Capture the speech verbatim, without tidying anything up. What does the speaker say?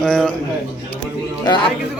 আহ,